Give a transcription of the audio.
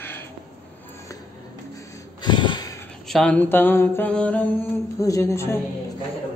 शांताकारं भुजगशयनं.